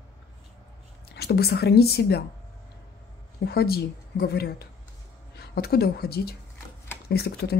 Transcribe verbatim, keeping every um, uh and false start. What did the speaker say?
Чтобы сохранить себя. Уходи, говорят. Откуда уходить, если кто-то